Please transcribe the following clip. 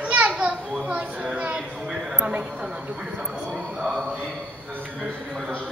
Ma megint a nagyobb.